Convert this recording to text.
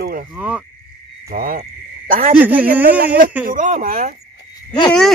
Đó. Đó. Ta thấy em nó lắc lắc vô đó mà.